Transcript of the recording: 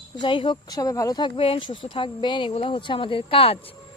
যাই হোক, সবাই ভালো থাকবেন, সুস্থ থাকবেন। এগুলো হচ্ছে আমাদের কাজ।